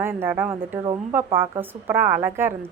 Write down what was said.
இந்த இடம் வந்துட்டு ரொம்ப பார்க்க சூப்பராக அழகாக இருந்துச்சு.